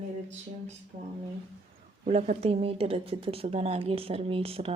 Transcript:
இரட்சியும் சுவாமி. உலகத்தை மீட்டு இரட்சித்த சுதனாகிய சர்வேசுரா.